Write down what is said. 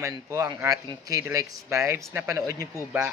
Man po ang ating KDLex Vibes. Napanood niyo po ba?